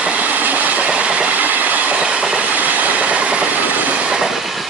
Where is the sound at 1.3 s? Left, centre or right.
Right.